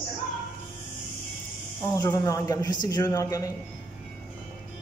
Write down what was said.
Oh, je vais me régaler, je sais que je vais me régaler.